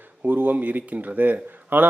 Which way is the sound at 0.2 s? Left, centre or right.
Right.